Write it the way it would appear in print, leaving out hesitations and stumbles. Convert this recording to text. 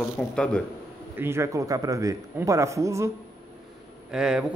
Do computador. A gente vai colocar para ver um parafuso. Vou